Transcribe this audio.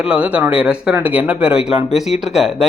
வந்து தன்னுடைய ரெஸ்டாரண்ட்டுக்கு என்ன பேர் வைக்கலாம்னு பேசிக்கிட்டு இருக்க.